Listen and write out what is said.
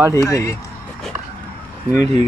हाँ, ठीक है, ये नहीं ठीक।